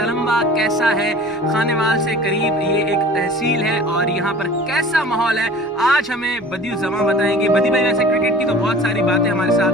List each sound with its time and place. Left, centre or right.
0.3 s speech: centre
4.7 s speech: centre